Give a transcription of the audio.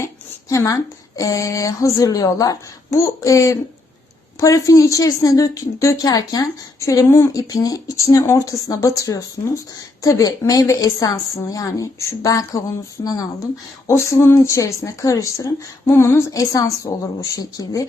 Hemen hazırlıyorlar. Bu parafini içerisine dökerken şöyle mum ipini içine ortasına batırıyorsunuz. Tabi meyve esansını, yani şu ben kavanosundan aldım. O sıvının içerisine karıştırın. Mumunuz esanslı olur bu şekilde.